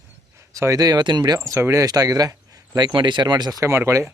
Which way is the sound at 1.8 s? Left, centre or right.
Right.